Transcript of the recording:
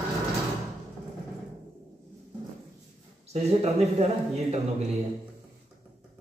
Sir जैसे टर्ने fit है ना, ये टर्नों के लिए है।